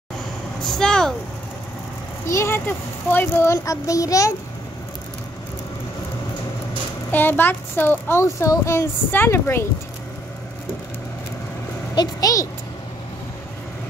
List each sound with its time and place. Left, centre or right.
0.6 s speech: centre
2.2 s a child's voice: left
7.1 s a child's voice: left
11.9 s a sound: left